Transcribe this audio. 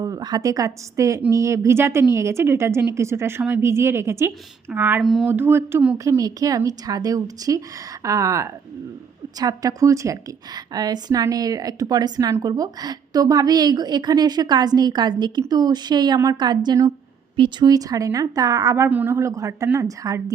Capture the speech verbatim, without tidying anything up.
হাতে কাচতে নিয়ে ভিজাতে নিয়ে গেছি, ডিটারজেন্টে কিছুটা সময় ভিজিয়ে রেখেছি। আর মধু একটু মুখে মেখে আমি ছাদে উঠছি, ছাদটা খুলছি আর কি, স্নানের একটু পরে স্নান করব। তো ভাবি এই এখানে এসে কাজ নেই কাজ নেই, কিন্তু সেই আমার কাজ যেন পিছুই ছাড়ে না। তা আবার মনে হলো ঘরটা না ঝাড়।